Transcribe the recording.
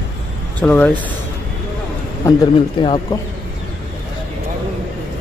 चलो गाइस अंदर मिलते हैं आपको।